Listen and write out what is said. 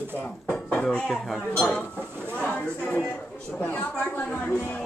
Sit down. Look at how cute. Sit down.